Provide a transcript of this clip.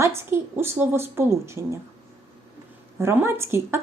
Громадський у словосполученнях. Громадський.